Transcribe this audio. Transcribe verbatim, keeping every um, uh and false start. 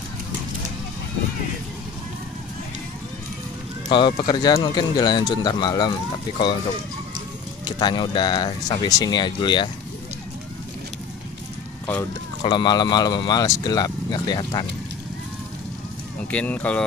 Kalau pekerjaan mungkin dilanjut ntar malam, tapi kalau untuk kitanya udah sampai sini aja dulu ya. Kalau kalau malam-malam malas gelap, nggak kelihatan. Mungkin kalau.